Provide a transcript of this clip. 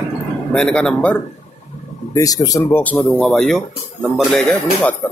मैं इनका number description box में दूंगा भाइयों, नंबर लेके अपनी बात कर।